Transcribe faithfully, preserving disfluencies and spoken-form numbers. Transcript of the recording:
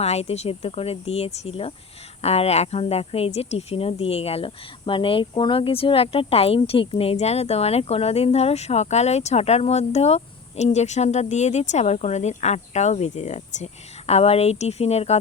মাই তো সেদ্ধ করে দিয়েছিল। আর এখন দেখো এই যে টিফিনও দিয়ে গেল। মানে কোনো কিছুর একটা টাইম ঠিক নেই জানো তো, মানে কোনো দিন ধরো সকাল ওই ছটার মধ্যেও ইঞ্জেকশনটা দিয়ে দিচ্ছে, আবার কোনো দিন আটটাও বেজে যাচ্ছে। আবার এই টিফিনের কথা।